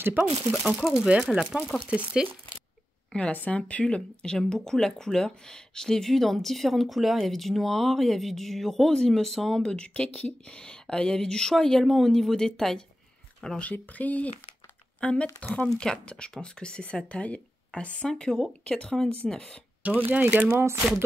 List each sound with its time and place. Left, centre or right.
0.5 s speech: centre
1.3 s speech: centre
3.1 s speech: left
3.8 s speech: centre
9.7 s a woman's voice: left
13.6 s speech: left
18.0 s a woman's voice: centre
19.8 s speech: right
20.4 s speech: right